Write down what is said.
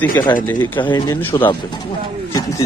Ka ɣa henni, ka ɣa henni nec u d Ṛebbi.